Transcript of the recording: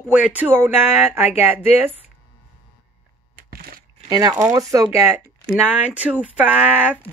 Where 209, I got this. And I also got 925.